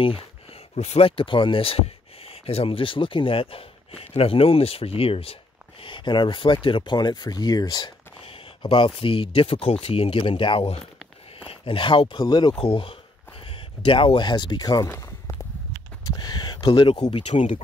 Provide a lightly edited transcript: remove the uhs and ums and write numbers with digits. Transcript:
Me reflect upon this as I'm just looking at, and I've known this for years, and I reflected upon it for years, about the difficulty in giving dawah and how political dawah has become. Political between the